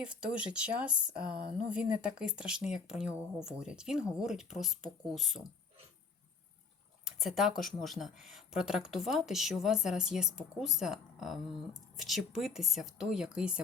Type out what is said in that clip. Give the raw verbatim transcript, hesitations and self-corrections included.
В той же час, ну, він не такий страшний, як про нього говорять. Він говорить про спокусу. Це також можна протрактувати, що у вас зараз є спокуса ем, вчепитися в той якийсь.